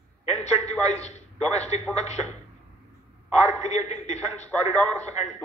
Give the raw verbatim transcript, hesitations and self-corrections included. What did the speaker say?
Incentivized domestic production, or creating defense corridors and.